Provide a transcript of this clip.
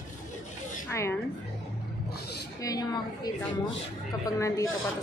Ayan. Yan yung makikita mo kapag nandito ka.